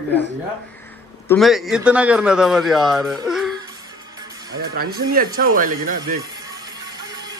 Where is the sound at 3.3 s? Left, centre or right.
Centre.